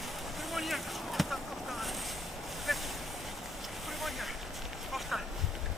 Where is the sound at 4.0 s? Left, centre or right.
Centre.